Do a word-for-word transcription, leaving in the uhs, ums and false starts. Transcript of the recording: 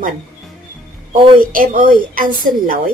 Mình. Ôi em ơi, anh xin lỗi.